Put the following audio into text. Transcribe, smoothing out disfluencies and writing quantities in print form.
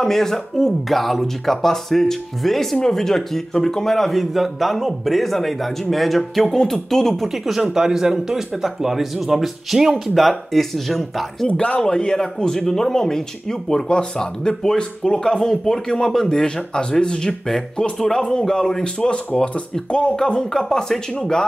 Mesa, o galo de capacete. Vê esse meu vídeo aqui sobre como era a vida da nobreza na Idade Média, que eu conto tudo por que os jantares eram tão espetaculares e os nobres tinham que dar esses jantares. O galo aí era cozido normalmente e o porco assado. Depois, colocavam o porco em uma bandeja, às vezes de pé, costuravam o galo em suas costas e colocavam um capacete no galo.